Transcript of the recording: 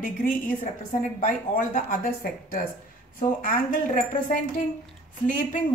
Degree is represented by all the other sectors. So angle representing sleeping